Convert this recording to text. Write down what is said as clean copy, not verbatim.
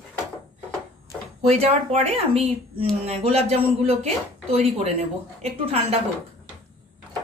হয়ে যাওয়ার পরে আমি গোলাপ জামুনগুলোকে তৈরি করে নেব, একটু ঠান্ডা হোক।